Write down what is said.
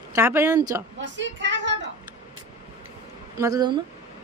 କାହା ପାଇଁ ଆଣିଛ? ମତେ ଦଉନ।